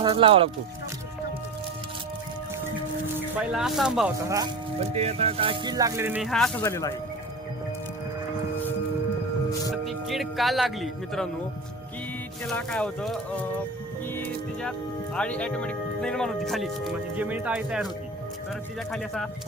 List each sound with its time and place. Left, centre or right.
0.0 s speech: centre
3.2 s speech: centre
4.8 s speech: right; by 6.9 s centre
9.8 s speech: centre
12.5 s speech: centre
18.9 s speech: centre